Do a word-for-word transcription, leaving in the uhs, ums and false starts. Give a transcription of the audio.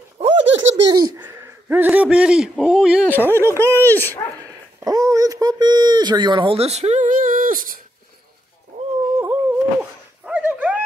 Oh, there's little bitty. There's a little bitty. Oh, yes. Hi, little guys. Oh, it's puppies. Here, you want to hold this? Here, yes. Oh, hi, little guys.